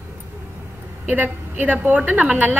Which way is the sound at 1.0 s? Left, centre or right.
Right.